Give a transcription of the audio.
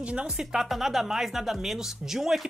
Não se trata nada mais, nada menos de um equipamento.